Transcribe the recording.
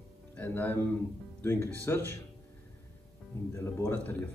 And I'm doing research in the laboratory of